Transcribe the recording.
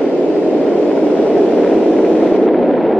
(no speech)